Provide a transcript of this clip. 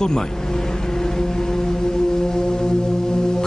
ต้นใหม่